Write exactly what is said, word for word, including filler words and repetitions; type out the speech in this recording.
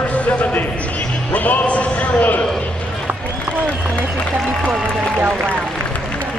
seventy, Ramon Harewood. Getting close. When they say seventy-four, we're going to yell loud.